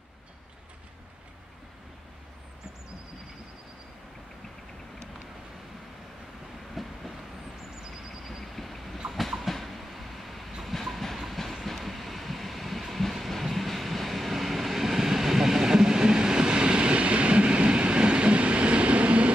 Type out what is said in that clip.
(no speech)